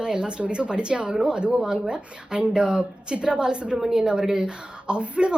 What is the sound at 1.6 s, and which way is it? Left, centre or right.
Speech, right.